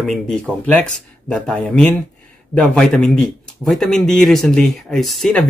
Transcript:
B complex, the thiamine, the vitamin D. Vitamin D, recently, I seen a